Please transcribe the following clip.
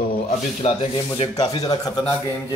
तो अभी चलाते हैं गेम, मुझे काफ़ी ज़्यादा खतरनाक गेम।